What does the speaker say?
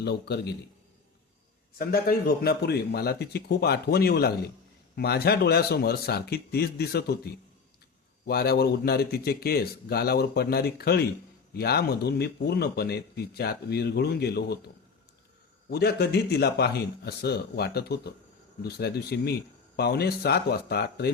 लवकर गेली. संध्याकाळी झोपण्यापूर्वी मला तिची खूप आठवण येऊ लागली. माझ्या डोळ्यासमोर सारखी तीच दिसत होती. वाऱ्यावर उडणारे तिचे केस, गालावर पडणारी खळी यामधून मी पूर्णपणे तिच्यात विरघळून गेलो होतो. उद्या कधी तिला पाहीन असं वाटत होतं. दुसऱ्या दिवशी मी 6:45 वाजता ट्रेन.